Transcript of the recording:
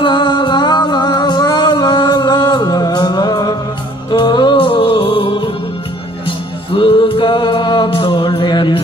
啦啦啦啦啦啦啦，哦，自家多恋。